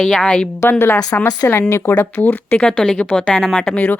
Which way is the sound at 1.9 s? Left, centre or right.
Left.